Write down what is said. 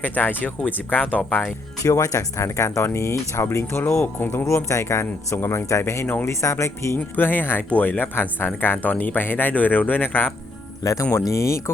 กระจายเชื้อโควิด -19 ต่อไป เชื่อว่าจากสถานการณ์ตอนนี้ชาวบลิงทั่วโลกคงต้องร่วมใจกัน ส่งกำลังใจไปให้น้องลิซ่าแบล็คพิงค์เพื่อให้หายป่วยและผ่านสถานการณ์ตอนนี้ไปให้ได้โดยเร็วด้วยนะครับ และทั้งหมดนี้ก็